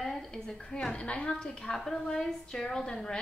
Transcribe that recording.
Red is a crayon, and I have to capitalize Gerald and Red.